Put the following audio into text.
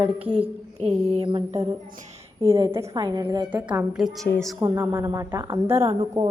ఇక్కడికి ఏమంటారు, ఇదైతే ఫైనల్గా అయితే కంప్లీట్ చేసుకున్నాం అనమాట. అందరూ.